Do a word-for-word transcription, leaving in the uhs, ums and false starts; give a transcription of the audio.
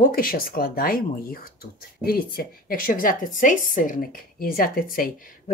Поки що складаємо їх тут. Дивіться, якщо взяти цей сирник і взяти цей, ви